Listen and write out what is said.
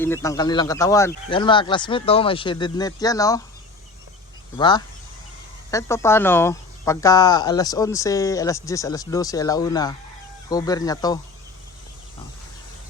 Init ng kanilang katawan. Yan mga classmate, oh, may shaded net yan, oh. Diba? Kahit pa paano, pagka alas 11, alas 10, alas 12, alauna, cover niya to.